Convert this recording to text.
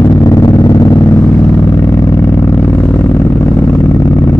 (no speech)